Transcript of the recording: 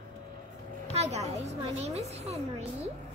Hi guys, my name is Henry.